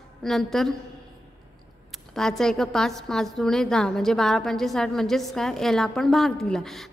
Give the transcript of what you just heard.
नंतर 5 एक 5, 5 दुणे 10, म्हणजे 12 पंचे 60, म्हणजेच काय, याला आपण भाग दिला.